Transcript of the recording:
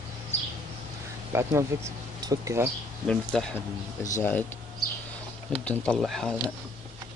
بعد ما تفكها بالمفتاح الزائد نبدأ نطلع هذا.